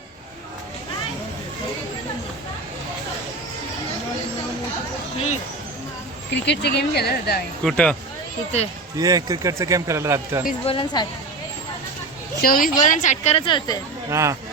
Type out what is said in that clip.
क्रिकेटचे गेम खेळत होता आम्ही. कुठं? तिथे. ये क्रिकेटचं गेम खेळायला लागतं. 20 बॉल 60, 24 बॉल 60 करायचं होतं. हा.